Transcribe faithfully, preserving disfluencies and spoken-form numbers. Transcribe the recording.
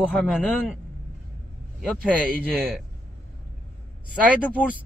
하면은 옆에 이제 사이드.